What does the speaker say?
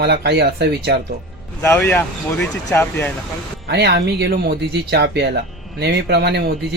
मला काही असं विचारतो. जाऊया मोदीची चहा प्यायला. आणि आम्ही गेलो मोदीची चहा प्यायला. नेहमीप्रमाणे मोदीची.